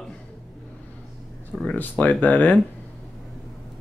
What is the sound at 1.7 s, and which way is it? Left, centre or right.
Speech, left.